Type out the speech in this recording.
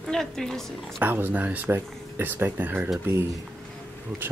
Not 3 to 6. I was not expecting her to be a little.